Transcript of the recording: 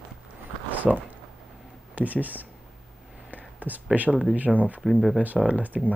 So this is the special edition of KleenBebé Suave Elastic